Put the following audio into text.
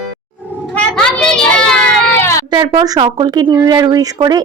তারপর সকলকে new year wish করে।